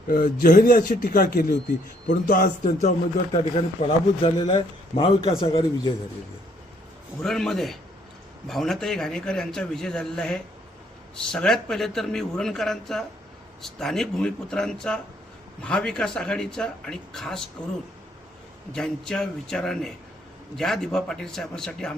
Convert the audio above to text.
जहरी अशी टीका केली होती, परंतु आज त्यांचा उमेदवार त्या ठिकाणी पराभूत झालेला आहे. महाविकास आघाडी विजय झालेली आहे. उरणमध्ये भावनाताई घाणेकर यांचा विजय झालेला आहे. सगळ्यात पहिले तर मी उरणकरांचा, स्थानिक भूमिपुत्रांचा, महाविकास आघाडीचा आणि खास करून ज्यांच्या विचाराने, ज्या दिबा पाटील साहेबांसाठी.